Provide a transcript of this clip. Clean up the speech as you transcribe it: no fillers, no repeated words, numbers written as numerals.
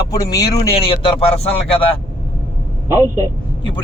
అప్పుడు మీరు నేను ఇద్దరు పర్సన్లు కదా. అవును సార్. ఇప్పుడు.